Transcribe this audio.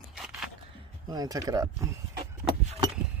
And I took it up.